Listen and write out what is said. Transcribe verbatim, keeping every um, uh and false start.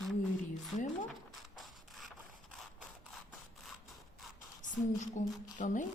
Вирізуємо смужку тоненьку.